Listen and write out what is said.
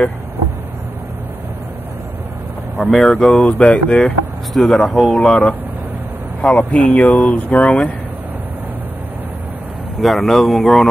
Our marigolds back there. Still got a whole lot of jalapenos growing. Got another one growing.